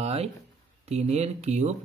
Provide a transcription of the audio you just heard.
3-এর cube.